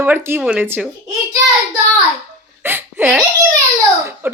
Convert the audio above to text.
আবার কি বলেছো? এটা নয়। হ্যাঁ। এটা কি বললো?